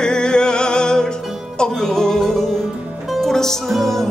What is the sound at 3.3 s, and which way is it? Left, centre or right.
Music, centre.